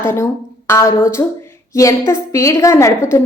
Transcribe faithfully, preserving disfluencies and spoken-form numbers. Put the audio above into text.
అతను ఆ రోజు ఎంత స్పీడ్గా నడుపుతున్నా.